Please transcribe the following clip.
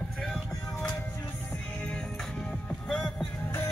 Tell me what you see. Perfect.